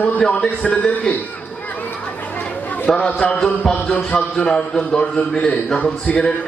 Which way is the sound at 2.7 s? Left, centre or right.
Left.